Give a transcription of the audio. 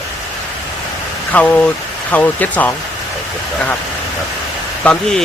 เขา72นะครับ ครับ ตอนที่